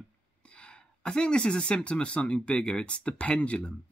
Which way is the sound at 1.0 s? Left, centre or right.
Left.